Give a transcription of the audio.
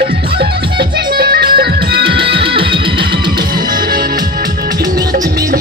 (no speech)